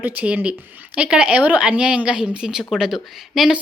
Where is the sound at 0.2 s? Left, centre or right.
Right.